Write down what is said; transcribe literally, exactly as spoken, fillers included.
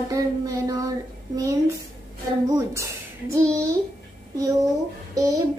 Watermelon means tarbooj. G U A.